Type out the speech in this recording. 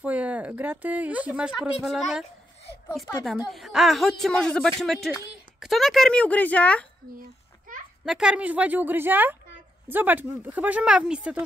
Twoje graty, jeśli masz porozwalane. I spadamy. A, chodźcie, może zobaczymy, czy... Kto nakarmił gryzia? Nie. Nakarmisz Władziu gryzia? Tak. Zobacz, chyba że ma w misce, to.